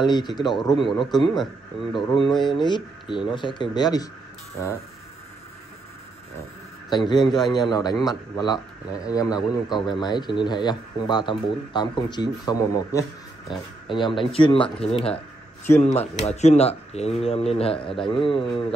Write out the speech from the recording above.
Ly thì cái độ rung của nó cứng mà độ rung nó ít thì nó sẽ kêu bé đi. Đó. Dành riêng cho anh em nào đánh mặn và lợ. Đấy, anh em nào có nhu cầu về máy thì liên hệ em 0384 809 611 nhé. Đấy, anh em đánh chuyên mặn thì liên hệ, chuyên mặn và chuyên nợ thì anh em liên hệ đánh.